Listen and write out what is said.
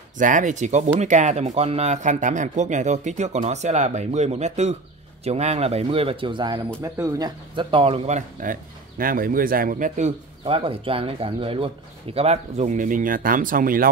Giá thì chỉ có 40k cho một con khăn tắm Hàn Quốc này thôi. Kích thước của nó sẽ là 70 1m4, chiều ngang là 70 và chiều dài là 1m4 nhá. Rất to luôn các bác này. Đấy, ngang 70 dài 1m4. Các bác có thể choàng lên cả người luôn. Thì các bác dùng để mình tắm xong mình lau.